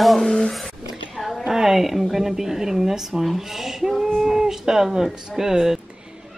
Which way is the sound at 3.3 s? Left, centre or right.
Centre.